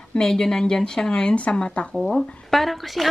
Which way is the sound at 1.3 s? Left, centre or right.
Left.